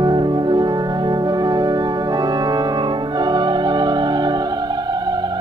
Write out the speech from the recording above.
(no speech)